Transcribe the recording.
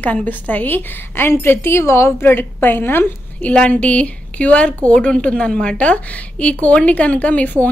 కనిపిస్తాయి. అండ్ ప్రతి wow product పైన ఇలాంటి QR code ఉంటుందన్నమాట. ఈ కోడ్ని కనుక మీ ఫోన్